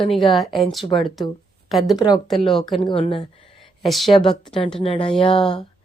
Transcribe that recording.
ఒకనిగా ఎంచబడుతూ పెద్ద ప్రవక్తల్లో ఒకనిగా ఉన్న యెషయా భక్తుడు అంటున్నాడు, అయ్యా,